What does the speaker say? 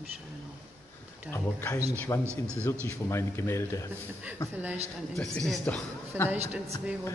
Schöner. Aber kein Schwanz interessiert sich für meine Gemälde. Vielleicht dann in Das ist es doch. Vielleicht in 200.